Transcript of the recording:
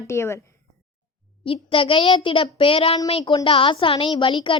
காட்டியவர். இத்தகைய திடப் பேராண்மை கொண்ட ஆசானை வழிகாட்டிய.